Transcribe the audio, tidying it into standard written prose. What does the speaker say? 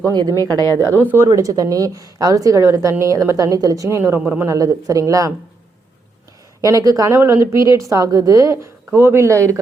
எதுவுமே கிடையாது. அதுவும் சோறு வடித்த தண்ணி, அரிசி கழுவுற தண்ணி, அந்த மாதிரி தண்ணி தெளிச்சிங்கன்னா இன்னும் ரொம்ப ரொம்ப நல்லது. சரிங்களா? எனக்கு கனவுல வந்து பீரியட்ஸ் ஆகுது, கோவிலில் இருக்கிற.